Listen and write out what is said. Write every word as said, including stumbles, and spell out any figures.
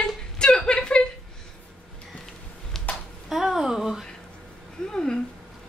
Do it, Winifred! Oh. Hmm.